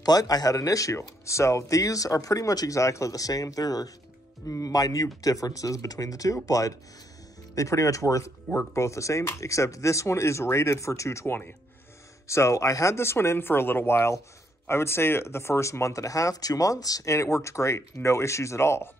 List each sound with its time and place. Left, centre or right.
0.0 s speech: left
4.5 s speech: left
12.9 s speech: left
17.1 s speech: left